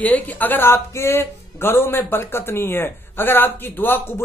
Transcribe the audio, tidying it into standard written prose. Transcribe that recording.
ये कि अगर आपके घरों में बरकत नहीं है, अगर आपकी दुआ कबूल।